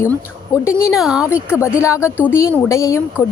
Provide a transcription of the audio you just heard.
ஒடுங்கின ஆவிக்குப் பதிலாகத் துதியின் உடையையும் கொடு.